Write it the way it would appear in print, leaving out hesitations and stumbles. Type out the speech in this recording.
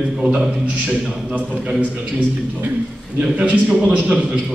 Gołdapi dzisiaj na spotkaniu z Kaczyńskim, to nie, Kaczyńskiego ponoć też zresztą.